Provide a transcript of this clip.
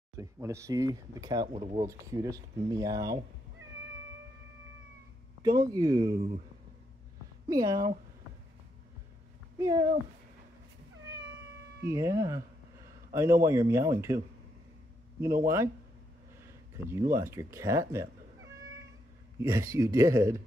Want to see the cat with the world's cutest meow? Don't you? Meow. Meow. Yeah. I know why you're meowing too. You know why? Because you lost your catnip. Yes, you did.